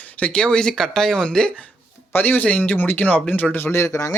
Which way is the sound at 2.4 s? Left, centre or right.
Left.